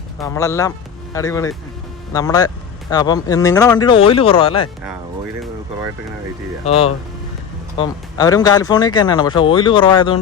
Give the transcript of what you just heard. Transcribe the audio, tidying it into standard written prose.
നമ്മളെല്ലാം അടിപൊളി. നമ്മുടെ അപ്പം നിങ്ങളുടെ വണ്ടിയുടെ ഓയിൽ കുറവാ അല്ലേ? ആ, ഓയിൽ കുറവായിട്ട് ഇങ്ങനെ വെയിറ്റ് ചെയ്യാം. ഓ, അപ്പം അവരും കാലിഫോർണിയക്ക് തന്നെയാണ്, പക്ഷെ ഓയിൽ കുറവായതുകൊണ്ട്.